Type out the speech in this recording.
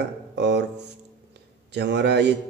और जो हमारा ये।